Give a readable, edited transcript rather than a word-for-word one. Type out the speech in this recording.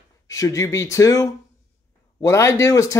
Should you be too? What I do is